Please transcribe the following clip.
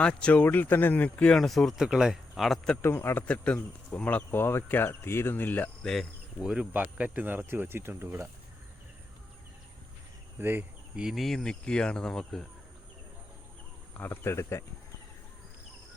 ആ ചുവടിൽ തന്നെ നിൽക്കുകയാണ് സുഹൃത്തുക്കളെ. അടത്തിട്ടും അടത്തിട്ടും നമ്മളെ കോവയ്ക്ക തീരുന്നില്ല. ദേ ഒരു ബക്കറ്റ് നിറച്ച് വച്ചിട്ടുണ്ട് ഇവിടെ. ഇതേ ഇനിയും നിൽക്കുകയാണ് നമുക്ക് അടത്തെടുക്കാൻ.